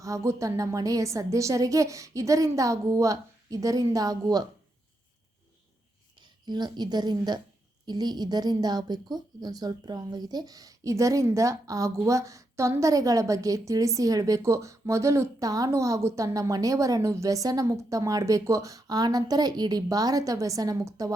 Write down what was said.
ಹಾಗೂ ತನ್ನ ಮನೆಯ ಸದಸ್ಯರಿಗೆ ಇದರಿಂದ ಆಗುವ ಇಲ್ಲ, ಇದರಿಂದ, ಇಲ್ಲಿ ಇದರಿಂದ ಆಗಬೇಕು, ಇದೊಂದು ಸ್ವಲ್ಪ ರಾಂಗ್ ಆಗಿದೆ. ಇದರಿಂದ ಆಗುವ ತೊಂದರೆಗಳ ಬಗ್ಗೆ ತಿಳಿಸಿ ಹೇಳಬೇಕು. ಮೊದಲು ತಾನು ಹಾಗೂ ತನ್ನ ಮನೆಯವರನ್ನು ವ್ಯಸನ ಮುಕ್ತ ಮಾಡಬೇಕು. ಆನಂತರ ಇಡೀ ಭಾರತ ವ್ಯಸನ ಮುಕ್ತವ.